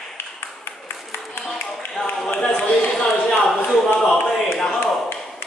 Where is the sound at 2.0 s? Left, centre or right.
Centre.